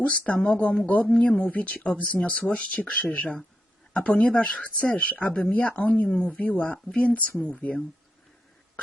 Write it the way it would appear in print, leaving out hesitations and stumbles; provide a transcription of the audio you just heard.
Usta mogą godnie mówić o wzniosłości krzyża, a ponieważ chcesz, abym ja o nim mówiła, więc mówię.